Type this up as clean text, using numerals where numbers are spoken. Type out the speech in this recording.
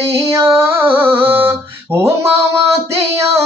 ओ मावां धियां।